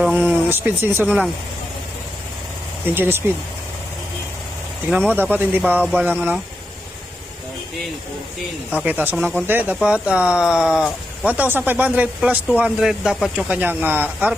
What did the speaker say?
Yung speed sensor na lang. Engine speed. Tingnan mo, dapat hindi bababa ng ano. 13, 14. Okay, taas mo ng konti. Dapat 1,500 plus 200 dapat yung kanyang.